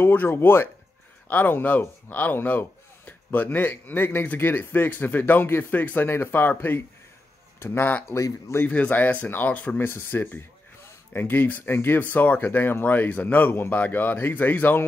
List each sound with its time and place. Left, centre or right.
0.0 s speech: left
7.5 s speech: left
8.1 s speech: left
8.6 s speech: left